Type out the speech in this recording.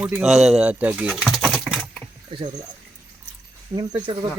അതെ അതെ, അറ്റാക്ക് ചെയ്യും. ഇങ്ങനത്തെ ചെറുതൊക്കെ.